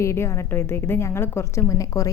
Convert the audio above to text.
Video ആണ് കേട്ടോ ഇത്. ഇത് ഞങ്ങൾ കുറച്ച് മുന്നേ കുറേ